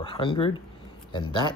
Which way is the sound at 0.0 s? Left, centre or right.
Centre.